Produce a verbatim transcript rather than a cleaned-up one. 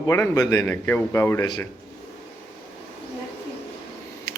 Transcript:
પડે ને બધાને કેવું આવડે છે.